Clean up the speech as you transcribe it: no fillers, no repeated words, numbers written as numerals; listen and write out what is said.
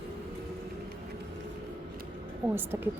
Ось такий.